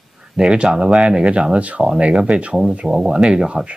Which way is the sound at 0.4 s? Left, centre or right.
Centre.